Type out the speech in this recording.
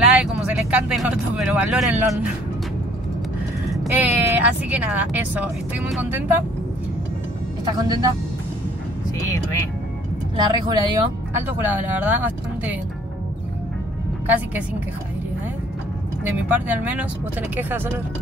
Like, como se les cante el orto, pero valórenlo. Así que nada, eso. Estoy muy contenta. ¿Estás contenta? Sí, re. La re juradió. Alto jurado, la verdad, bastante bien. Casi que sin quejas, diría, ¿eh? De mi parte al menos. ¿Vos tenés quejas o no?